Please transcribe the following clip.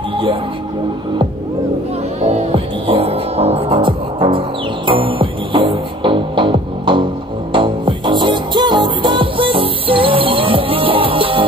Maniac. Maniac. Maniac. You cannot stop with.